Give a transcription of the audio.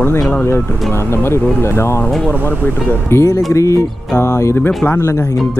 குழந்தைங்களாம் விளையாடிட்டு இருக்காங்க. அந்த மாதிரி ரோட்டில் நிதானமாக போகிற மாதிரி போயிட்டு இருக்காரு. ஏலகிரி எதுவுமே பிளான் இல்லைங்க. இந்த